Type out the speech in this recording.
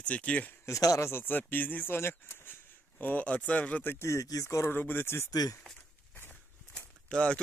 Які зараз оце пізній сонях. О, а це вже такі, які скоро вже буде цвісти. Так.